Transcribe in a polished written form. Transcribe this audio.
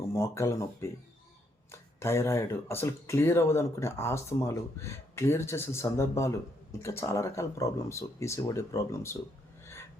మోకాళ్ళ నొప్పి, థైరాయిడ్, అసలు క్లియర్ అవ్వదు అనుకునే ఆస్తమాలు క్లియర్ చేసిన సందర్భాలు, ఇంకా చాలా రకాల problems, PCOD problems.